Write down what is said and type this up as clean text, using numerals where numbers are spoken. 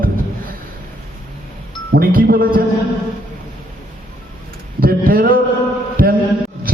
উনি কি বলেছেন যে টেরর 10।